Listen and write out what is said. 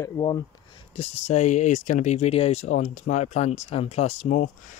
One, just to say, it is going to be videos on tomato plants and plus more.